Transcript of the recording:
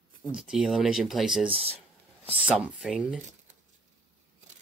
The elimination place is something.